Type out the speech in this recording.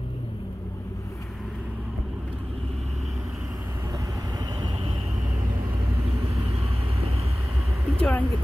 Picture kita.